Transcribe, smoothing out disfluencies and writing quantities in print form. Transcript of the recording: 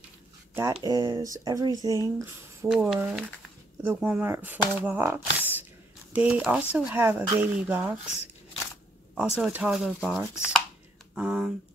That is everything for the Walmart fall box. They also have a baby box, also a toddler box.